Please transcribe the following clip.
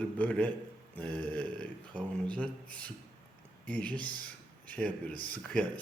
Böyle kavanoza iyice şey yapıyoruz, sıkıya.